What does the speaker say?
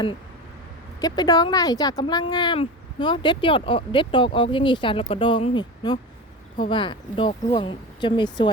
เก็บไปดองได้จ้ะกำลังงามเนาะเด็ดยอดออกเด็ดดอกออกอย่างนี้จ้ะแล้วก็ดองนี่เนาะเพราะว่าดอกร่วงจะไม่สวย